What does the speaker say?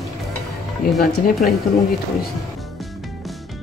ये गाजरें फ्राई करूँगी थोड़ी सी।